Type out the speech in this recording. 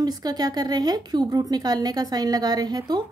हम इसका क्या कर रहे हैं, क्यूब रूट निकालने का साइन लगा रहे हैं। तो।